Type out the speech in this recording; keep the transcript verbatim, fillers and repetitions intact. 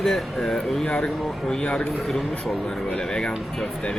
De e, ön yargım, ön yargım kırılmış oldu, hani böyle vegan köfte,